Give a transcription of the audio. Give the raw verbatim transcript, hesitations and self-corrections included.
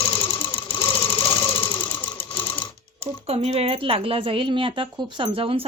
खूप कमी वेळेत लागला जाईल. मी आता खूप समजावून.